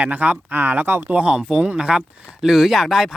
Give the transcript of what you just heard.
นะครับแล้วก็ตัวหอมฟุ้งนะครับ หรืออยากได้